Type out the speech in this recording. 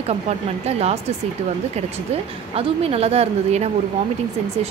கம்பார்ட்மெண்ட்டில் last சீட்டு வந்து கிடச்சிது. அதுவுமே நல்லா தான் இருந்தது. ஏன்னா ஒரு வாமிட்டிங் சென்சேஷன்.